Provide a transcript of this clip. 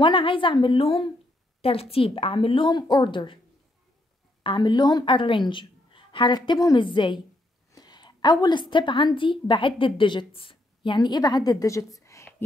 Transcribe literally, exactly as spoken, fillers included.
وأنا عايزه اعمل لهم ترتيب، اعمل لهم order، اعمل لهم arrange. هرتبهم إزاي؟ أول step عندي بعد ال digits. يعني إيه بعد ال digits؟